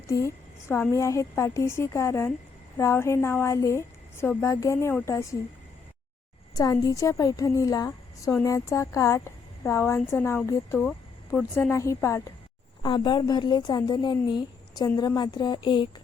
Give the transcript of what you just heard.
स्वामी आहेत पाठीशी कारण राव हे नाव आले सौभाग्याने ओठाशी. चांदीच्या पैठणीला सोन्याचा काठ, रावांचं नाव घेतो पुढचं नाही पाठ. आभाळ भरले चांदण्यांनी चंद्र मात्र एक.